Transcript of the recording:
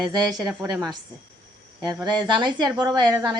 যাই সেটা পরে মারছে। এরপরে জানাইছি আর বড় ভাই এরা জানাই।